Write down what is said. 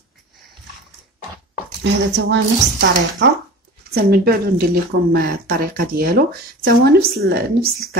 هذا تا هو نفس الطريقة، حتى من بعد ندير لكم الطريقة ديالو. حتى هو نفس.